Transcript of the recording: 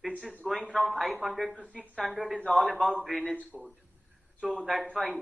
Which is going from 500 to 600 is all about drainage code. So that's why.